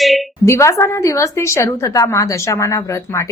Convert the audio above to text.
દિવાસાના દિવસથી શરૂ થતા મા દશામાના વ્રત માટે.